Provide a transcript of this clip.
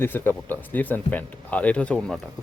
স্লিভসের কাপড়টা, sleeves and pant. আর এটা হচ্ছে ওড়নাটা। খুব।